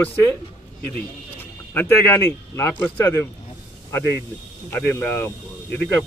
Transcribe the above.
వస్తే ఇది, అంతేగాని నాకు వస్తే అది అదే అదే ఇది.